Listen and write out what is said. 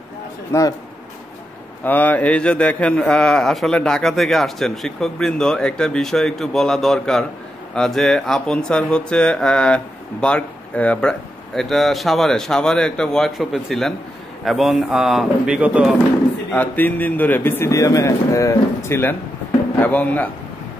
না, এই যে দেখেন, আসলে ঢাকা থেকে আসছেন শিক্ষকবৃন্দ। একটা বিষয় একটু বলা দরকার যে আপন স্যার হচ্ছে এটা সাভারে একটা ওয়ার্কশপে ছিলেন এবং বিগত 3 দিন ধরে বিসিডিএম এ ছিলেন এবং।